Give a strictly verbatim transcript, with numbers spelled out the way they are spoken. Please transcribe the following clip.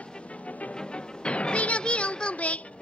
Tem avião também.